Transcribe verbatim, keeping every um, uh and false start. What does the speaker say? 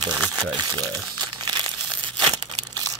Builder's Choice list.